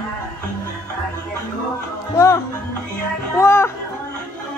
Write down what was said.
Whoa. Whoa.